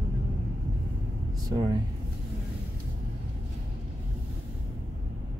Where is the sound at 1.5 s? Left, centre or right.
Centre.